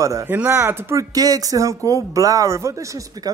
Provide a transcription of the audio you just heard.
Renato, por que que você arrancou o blower? Vou deixar eu explicar.